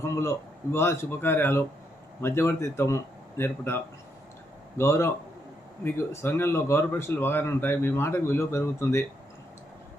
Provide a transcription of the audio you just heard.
గృహములో వివాహ శుభకార్యాలు మధ్యవర్తిత్వము నేర్పుట. గౌరవం, మీకు సంఘంలో గౌరవ ప్రశ్నలు బాగానే ఉంటాయి. మీ మాటకు విలువ పెరుగుతుంది.